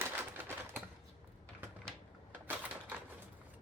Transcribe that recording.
(no speech)